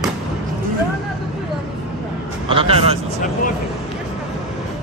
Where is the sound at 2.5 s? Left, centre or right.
Centre.